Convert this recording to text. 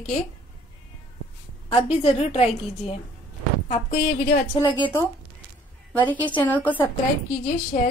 आप भी ज़रूर ट्राई कीजिए। आपको ये वीडियो अच्छा लगे तो वरिकेश चैनल को सब्सक्राइब कीजिए, शेयर।